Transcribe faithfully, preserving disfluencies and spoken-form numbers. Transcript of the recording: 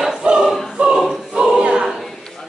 Fu, fu, fu.